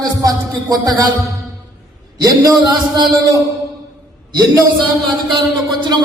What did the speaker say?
కాంగ్రెస్ పార్టీకి కొత్త కాదు. ఎన్నో రాష్ట్రాలలో ఎన్నోసార్లు అధికారంలోకి వచ్చిన.